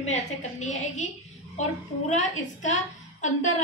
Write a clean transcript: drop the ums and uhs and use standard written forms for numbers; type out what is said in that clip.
में ऐसे करनी आएगी और पूरा इसका अंदर।